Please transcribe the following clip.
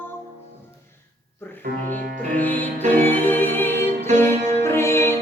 Прийди, при.